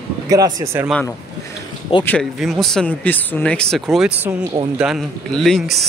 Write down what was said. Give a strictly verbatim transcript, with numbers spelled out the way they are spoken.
Gracias, hermano. Okay, wir müssen bis zur nächsten Kreuzung und dann links.